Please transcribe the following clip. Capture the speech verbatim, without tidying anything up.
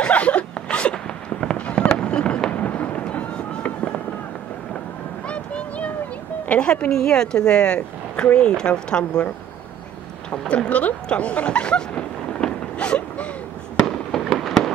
Happy New Year! And Happy New Year to the creator of Tumblr. Tumblr. Tumblr? Tumblr.